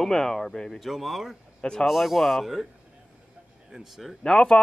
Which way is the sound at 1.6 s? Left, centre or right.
Centre.